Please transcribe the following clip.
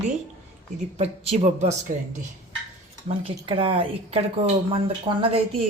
ఇది పచ్చి బొబ్బాసకాయ అండి. మనకి ఇక్కడకు మన కొన్నదైతే.